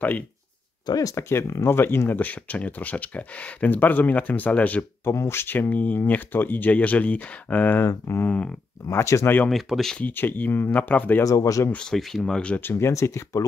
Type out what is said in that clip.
To jest takie nowe, inne doświadczenie troszeczkę. Więc bardzo mi na tym zależy. Pomóżcie mi, niech to idzie. Jeżeli macie znajomych, podeślijcie im. Naprawdę, ja zauważyłem już w swoich filmach, że czym więcej tych